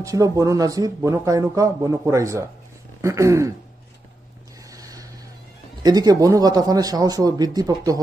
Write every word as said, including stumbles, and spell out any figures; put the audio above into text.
ছিল বনু নাজির, বনু কাইনুকা, বনু কুরাইজা। এদিকে বনু গাতাফানের সাহস ও বৃদ্ধিপ্রাপ্ত।